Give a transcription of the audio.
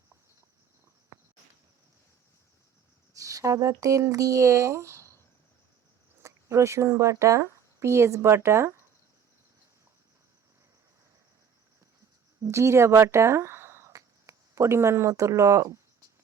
সাদা তেল দিয়ে রসুন বাটা, পেঁয়াজ বাটা, জিরা বাটা, পরিমাণ মতো।